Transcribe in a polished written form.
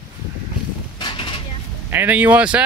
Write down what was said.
Yeah. Anything you want to say?